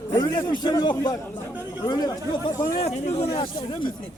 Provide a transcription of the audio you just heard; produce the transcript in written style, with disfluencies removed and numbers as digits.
Öyle bir şey yok bak. Öyle yok bak, bana yakışmaz, ona yakışır değil mi?